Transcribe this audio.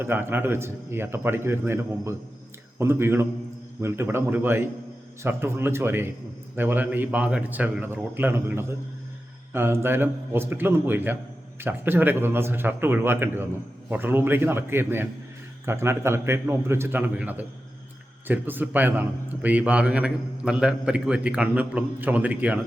കാക്കനാട് വെച്ച് ഈ അട്ടപ്പാടിക്ക് വരുന്നതിന് മുമ്പ് ഒന്ന് വീണു. വീണിട്ട് ഇവിടെ മുറിവായി, ഷർട്ട് ഫുള്ള് ചോരയായിരുന്നു. അതേപോലെ തന്നെ ഈ ഭാഗം അടിച്ചാണ് വീണത്, റോട്ടിലാണ് വീണത്. എന്തായാലും ഹോസ്പിറ്റലൊന്നും പോയില്ല. ഷർട്ട് ചോരയൊക്കെ തന്നാൽ ഷർട്ട് ഒഴിവാക്കേണ്ടി വന്നു. ഹോട്ടൽ റൂമിലേക്ക് നടക്കുകയായിരുന്നു ഞാൻ. കാക്കനാട് കളക്ട്രേറ്റിന് മുമ്പിൽ വെച്ചിട്ടാണ് വീണത്. ചെരുപ്പ് സ്ലിപ്പായതാണ്. അപ്പോൾ ഈ ഭാഗം ഇങ്ങനെ നല്ല പരിക്ക് പറ്റി, കണ്ണ് ഇപ്പോഴും ചുമന്നിരിക്കുകയാണ്.